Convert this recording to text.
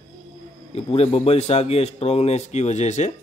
ये पूरे बबल्स आ गए स्ट्रॉन्गनेस की वजह से।